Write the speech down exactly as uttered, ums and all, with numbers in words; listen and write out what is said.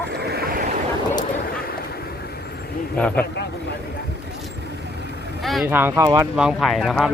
นี่ทางเข้าวัดบางไผ่นะครับ